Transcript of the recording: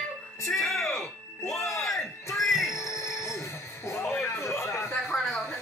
2, 1, 3.